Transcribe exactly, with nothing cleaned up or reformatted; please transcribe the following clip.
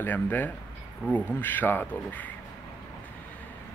Alemde ruhum şad olur.